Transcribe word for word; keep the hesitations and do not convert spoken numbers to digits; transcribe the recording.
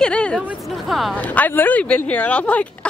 It is. No, it's not. I've literally been here and I'm like,